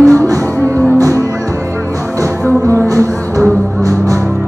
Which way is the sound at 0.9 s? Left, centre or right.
Right.